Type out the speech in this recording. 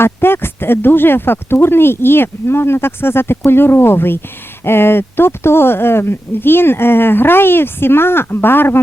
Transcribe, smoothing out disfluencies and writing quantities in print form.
А текст дуже фактурний і, можна так сказати, кольоровий. Тобто він грає всіма барвами.